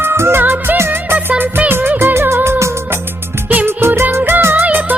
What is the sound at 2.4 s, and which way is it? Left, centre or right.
Music, right.